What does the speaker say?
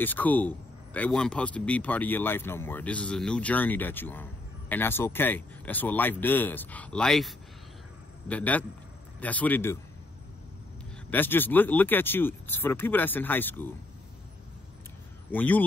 It's cool. They weren't supposed to be part of your life no more. This is a new journey that you on. And that's okay. That's what life does. Life, that's what it do. That's just, look at you. For the people that's in high school. When you